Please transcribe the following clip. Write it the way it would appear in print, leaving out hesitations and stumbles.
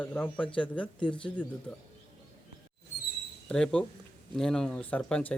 గ్రామ పంచాయతీగా తీర్చిదిద్దుతా. రేపు నేను సర్పంచ్.